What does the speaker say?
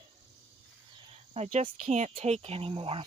I just can't take anymore.